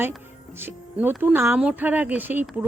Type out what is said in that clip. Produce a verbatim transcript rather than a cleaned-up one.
নতুন আম ওঠার আগে সেই পুরো।